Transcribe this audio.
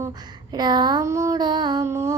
Ram Ram.